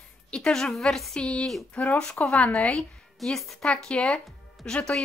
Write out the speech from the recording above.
I też w wersji proszkowanej jest takie, że to